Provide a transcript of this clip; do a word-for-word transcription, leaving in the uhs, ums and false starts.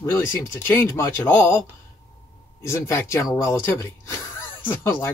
really seems to change much at all is in fact general relativity. So I was like,